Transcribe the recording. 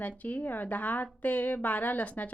10 ते 12 लसणाच्या.